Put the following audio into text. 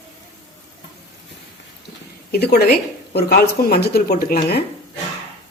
இது கூடவே ஒரு 1/4 ஸ்பூன் மஞ்சத்தூள் போட்டுக்கலாங்க.